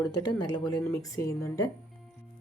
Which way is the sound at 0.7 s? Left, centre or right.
Centre.